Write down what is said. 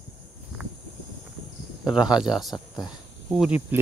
रहा जा सकता है। पूरी।